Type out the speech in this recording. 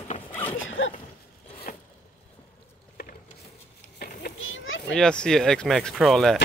Where y'all see an X-Maxx crawl at?